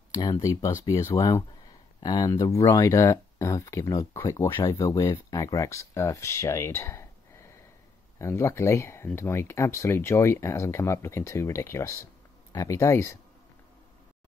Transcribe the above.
And the Busby as well. And the rider, I've given a quick wash over with Agrax Earthshade. And luckily, and to my absolute joy, it hasn't come up looking too ridiculous. Happy days.